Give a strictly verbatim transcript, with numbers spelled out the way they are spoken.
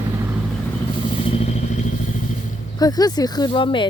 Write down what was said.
เพิ่นคือสิคิดว่าแม่